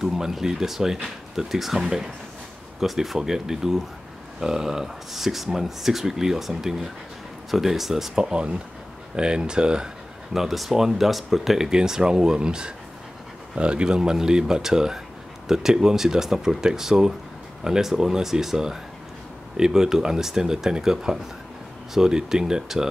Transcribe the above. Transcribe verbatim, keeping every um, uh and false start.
Do monthly. That's why the ticks come back, because they forget. They do uh, six months, six weekly or something. Yeah. So there is a spot on, and uh, now the spot on does protect against roundworms, uh, given monthly, but uh, the tapeworms it does not protect. So unless the owners is uh, able to understand the technical part, so they think that uh,